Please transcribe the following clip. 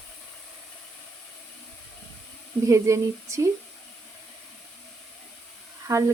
ভেজে নিচ্ছি। হালকা।